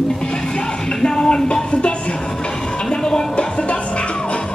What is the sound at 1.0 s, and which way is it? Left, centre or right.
Music, left.